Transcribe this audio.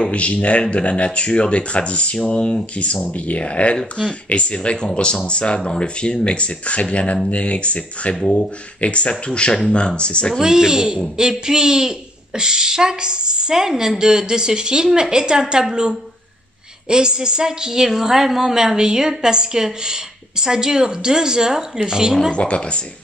Originelle de la nature, des traditions qui sont liées à elle. Et c'est vrai qu'on ressent ça dans le film et que c'est très bien amené, que c'est très beau et que ça touche à l'humain. C'est ça qui me plaît beaucoup. Et puis, chaque scène de ce film est un tableau. Et c'est ça qui est vraiment merveilleux parce que ça dure 2 heures, le film. Ah ouais, on ne le voit pas passer.